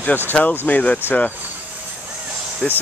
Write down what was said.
Just tells me that this